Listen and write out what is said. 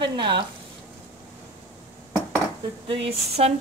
Enough that these sun